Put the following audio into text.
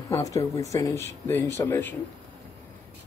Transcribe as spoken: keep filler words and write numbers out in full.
after we finish the installation.